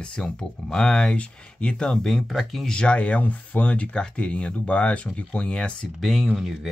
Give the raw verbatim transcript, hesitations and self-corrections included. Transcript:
Um pouco mais, e também para quem já é um fã de carteirinha do Batman, que conhece bem o universo.